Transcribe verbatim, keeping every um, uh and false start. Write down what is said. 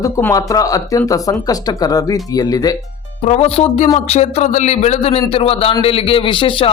ಬದುಕು ಮಾತ್ರ ಅತ್ಯಂತ ಸಂಕಷ್ಟಕರ ರೀತಿಯಲ್ಲಿದೆ. ಪ್ರವಾಸೋದ್ಯಮ ಕ್ಷೇತ್ರದಲ್ಲಿ ಬೆಳೆದು ನಿಂತಿರುವ ದಾಂಡೇಲಿಗೆ ವಿಶೇಷ.